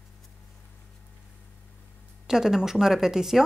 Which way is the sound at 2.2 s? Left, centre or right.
Centre.